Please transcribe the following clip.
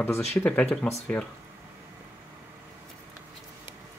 Водозащита 5 атмосфер.